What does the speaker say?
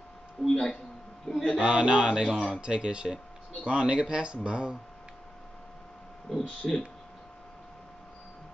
We got Give me that damn ball. Oh, nah, they gonna take his shit. Go on, nigga, pass the ball. Oh shit.